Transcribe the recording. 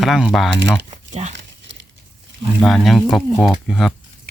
กำลังบานเนาะ จ้ะ บานยังกรอบๆ อยู่ครับ